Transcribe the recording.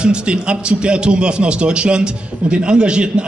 Den Abzug der Atomwaffen aus Deutschland und den engagierten